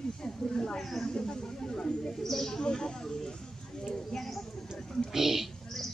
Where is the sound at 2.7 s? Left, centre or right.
Centre.